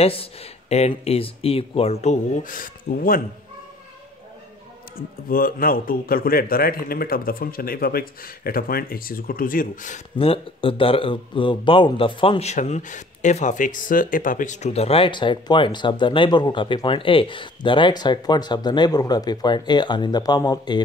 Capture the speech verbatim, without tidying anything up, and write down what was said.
S and is equal to one. Now to calculate the right hand limit of the function f of x at a point x is equal to zero, the, uh, bound the function f of x f of x to the right side points of the neighborhood of a point A. The right side points of the neighborhood of a point A are in the form of a.